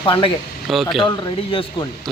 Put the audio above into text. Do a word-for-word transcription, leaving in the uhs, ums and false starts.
పండగే. Okay. కటోలు ready చేసుకోండి.